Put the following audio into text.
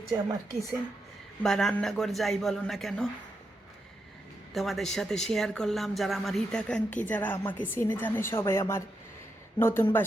হচ্ছে আমার কিচেন বা রান্নাঘর যাই বলো না কেন, তোমাদের সাথে শেয়ার করলাম। যারা আমার হিতাকাঙ্ক্ষী, যারা আমাকে চিনে জানে, সবাই আমার নতুন।